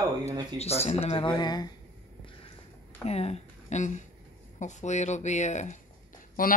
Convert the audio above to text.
Oh, even if you press it Just in the middle together. here. Yeah, and hopefully it'll be a... Well,